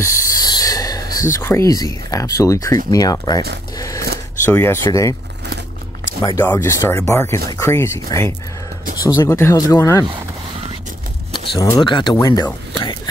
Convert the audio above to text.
This is crazy. Absolutely creeped me out, right? So yesterday, my dog just started barking like crazy, right? So I was like, what the hell's going on? So I look out the window, right?